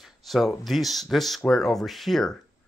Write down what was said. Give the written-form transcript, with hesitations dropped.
So this square over here.